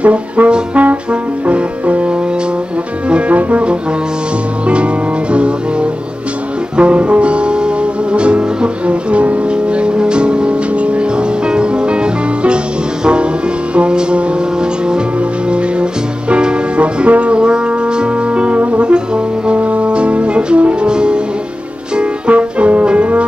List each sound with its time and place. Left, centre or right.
0.0 s brass instrument: right
1.5 s music: right
3.1 s brass instrument: right
5.3 s music: right
15.5 s music: right
18.6 s brass instrument: right
18.9 s brass instrument: right
22.3 s music: right